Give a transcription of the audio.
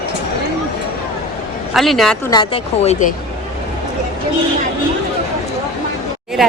અલી ના, તું ના જાય, ખોવાઈ જાય.